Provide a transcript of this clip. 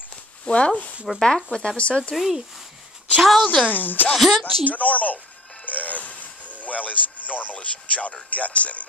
Well, we're back with episode 3. Chowder and kimchi. Back to normal. Well, as normal as chowder gets, anyway.